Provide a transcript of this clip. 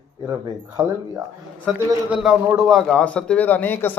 ಇರಬೇಕು. ಹಲ್ಲೆಲೂಯ. ಸತ್ಯವೇದದಲ್ಲಿ ನಾವು ನೋಡುವಾಗ ಸತ್ಯವೇದ ಅನೇಕ.